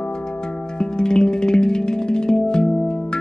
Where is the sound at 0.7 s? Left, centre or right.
Centre.